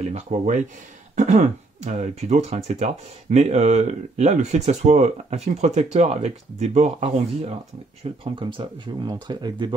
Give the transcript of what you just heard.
Les marques Huawei, et puis d'autres, hein, etc. Mais là, le fait que ça soit un film protecteur avec des bords arrondis, alors attendez, je vais le prendre comme ça, je vais vous montrer, avec des bords.